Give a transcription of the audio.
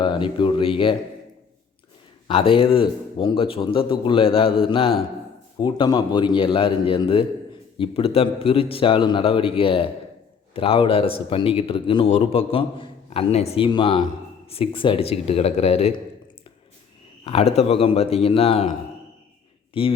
அனுப்பி விட்றீங்க. அதே இது உங்கள் சொந்தத்துக்குள்ளே ஏதாவதுன்னா கூட்டமாக போகிறீங்க எல்லோரும் சேர்ந்து. இப்படித்தான் பிரிச்சாலும் நடவடிக்கை திராவிட அரசு பண்ணிக்கிட்டு இருக்குன்னு ஒரு பக்கம் அண்ணன் சீமா சிக்ஸ் அடிச்சுக்கிட்டு கிடக்கிறாரு. அடுத்த பக்கம் பார்த்திங்கன்னா டிவி.